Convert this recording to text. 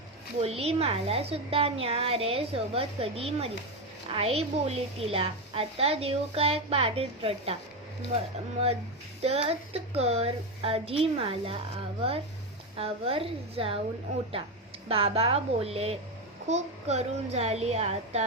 बोलली, मला सुद्धा न्या रे सोबत कधी मधी. आई बोलली तिला, आता देऊ का एक पाठीत रट्टा? मदत कर आधी मला, आवर आवर जाऊन ओटा. बाबा बोलले, खूप करून झाली आता.